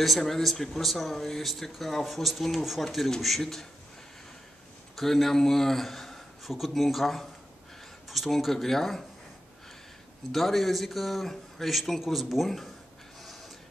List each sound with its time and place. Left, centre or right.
0.0 s speech: centre
4.9 s a man's voice: centre
10.3 s speech: centre